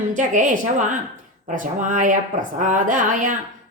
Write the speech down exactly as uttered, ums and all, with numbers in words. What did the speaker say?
ച കേശവ പ്രശമായ പ്രസാദായ.